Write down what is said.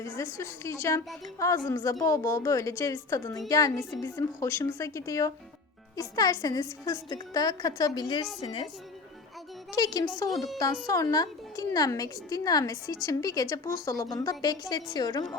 Cevize süsleyeceğim. Ağzımıza bol bol böyle ceviz tadının gelmesi bizim hoşumuza gidiyor. İsterseniz fıstık da katabilirsiniz. Kekim soğuduktan sonra dinlenmesi için bir gece buzdolabında bekletiyorum.